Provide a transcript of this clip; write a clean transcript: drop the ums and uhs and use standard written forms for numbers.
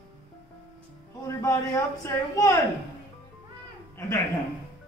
Hold your body up, say 1, and back down.